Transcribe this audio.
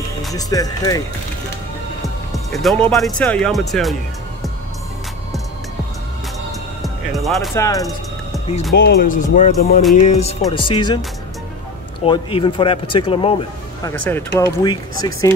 It's just that, hey, if don't nobody tell you, I'ma tell you. And a lot of times, these boilers is where the money is for the season or even for that particular moment. Like I said, a 12-week, 16